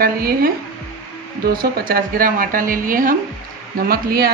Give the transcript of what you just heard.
लिए हैं 250 ग्राम आटा ले लिए हम, नमक लिए।